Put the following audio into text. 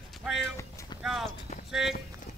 5, 6.